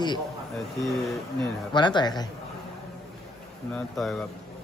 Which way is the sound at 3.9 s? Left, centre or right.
Centre.